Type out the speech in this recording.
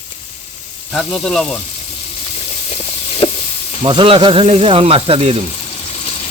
স্বাদ মতো লবণ। মশলা কষা নিয়েছে, এখন মাছটা দিয়ে দিব।